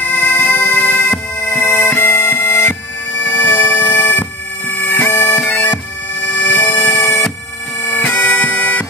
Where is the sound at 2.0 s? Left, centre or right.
Left.